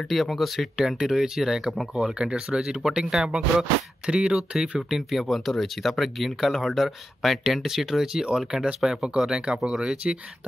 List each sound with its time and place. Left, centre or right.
0.1 s speech: centre